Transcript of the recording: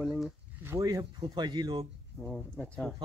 बोलेंगे? वही है फूफा जी लोग। अच्छा।